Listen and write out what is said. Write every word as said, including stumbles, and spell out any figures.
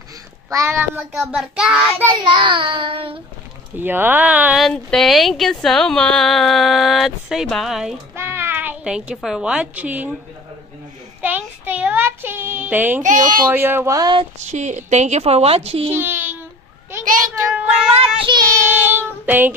Para magkabarkada lang. Yan. Thank you so much. Say bye. Bye. Thank you for watching. Thanks to you watching. Thank you for your watching. Thank you for watching. Thank you for watching. Thank